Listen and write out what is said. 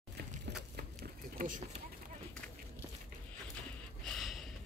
بيكو شوف.